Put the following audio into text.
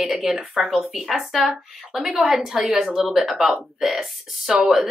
Again, Freckle Fiesta. Let me go ahead and tell you guys a little bit about this. So